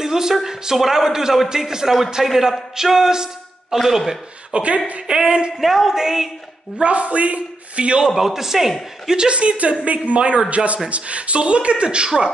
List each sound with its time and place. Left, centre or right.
0.0 s a woman's voice: centre
4.6 s speech: right
5.0 s speech: right
5.6 s a woman's voice: centre
6.8 s speech: right
8.1 s a woman's voice: centre
9.0 s speech: centre